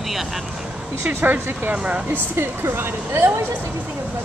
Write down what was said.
I don't know. You should charge the camera. You're still karate. It always just makes me think of.